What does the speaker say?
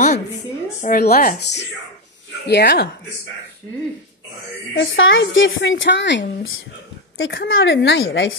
Month or less. Yeah. They're 5 different times. They come out at night. I